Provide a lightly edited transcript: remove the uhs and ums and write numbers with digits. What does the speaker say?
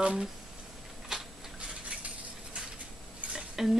And